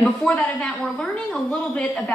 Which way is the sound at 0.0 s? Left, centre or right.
Centre.